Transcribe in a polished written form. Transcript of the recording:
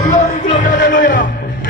Glory, glory, hallelujah.